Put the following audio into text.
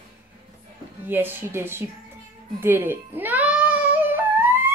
Yes, she did. She did it. No!